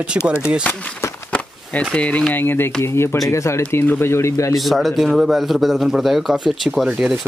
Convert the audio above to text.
अच्छी क्वालिटी है इसकी। ऐसे इयरिंग आएंगे देखिए, ये पड़ेगा 3.5 रुपये जोड़ी, 42 3.5 रुपये 42 रुपये दर्जन पड़ता है। काफ़ी अच्छी क्वालिटी है, देख।